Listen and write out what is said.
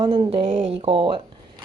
하는데 이거.